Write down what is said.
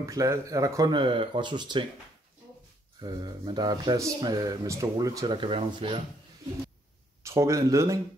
Er der kun Ottos ting. Men der er plads med stole til, der kan være nogle flere. Trukket en ledning.